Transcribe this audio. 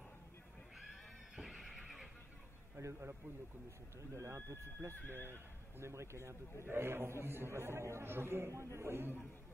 Elle a pas une locomotion terrible, elle a un peu de souplesse, mais on aimerait qu'elle ait un peu plus de Elle est remplie son jockey, oui.